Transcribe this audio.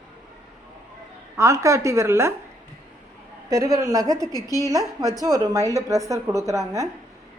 ஆள்காட்டி விரலை பெருவிரல் நகத்துக்கு கீழே வச்சு ஒரு மைல்டு ப்ரெஷர் கொடுக்குறாங்க.